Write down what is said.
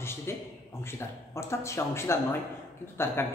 সৃষ্টিতে অংশীদার, অর্থাৎ সে অংশীদার নয়, কিন্তু তার কার্য।